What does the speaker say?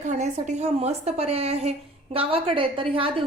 खाण्यासाठी हा मस्त पर्याय आहे. गावाकडे तर ह्या.